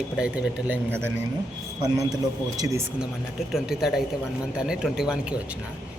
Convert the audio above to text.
ఇప్పుడైతే పెట్టలేము కదా, నేను 1 మంత్ లోపు వచ్చి తీసుకుందాం అన్నట్టు 23rd అయితే 1 మంత్ అని 21కి వచ్చిన.